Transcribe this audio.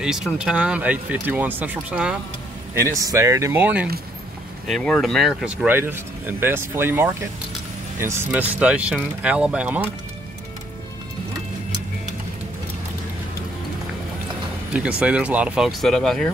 Eastern Time, 8:51 Central Time, and it's Saturday morning, and we're at America's greatest and best flea market in Smiths Station, Alabama. You can see there's a lot of folks set up out here.